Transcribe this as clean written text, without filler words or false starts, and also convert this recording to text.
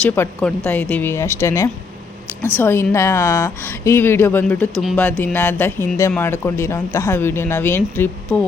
ಪಟ್ಕೊಳ್ತಾ ಇದ್ದೀವಿ ಅಷ್ಟೇ. ಸೊ ಇನ್ನು ಈ ವಿಡಿಯೋ ಬಂದುಬಿಟ್ಟು ತುಂಬ ದಿನದ ಹಿಂದೆ ಮಾಡ್ಕೊಂಡಿರೋಂತಹ ವಿಡಿಯೋ. ನಾವೇನು ಟ್ರಿಪ್ಪು.